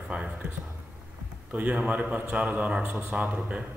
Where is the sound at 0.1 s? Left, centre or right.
Right.